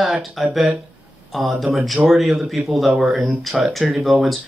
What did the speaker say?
Fact, I bet the majority of the people that were in Trinity Bellwoods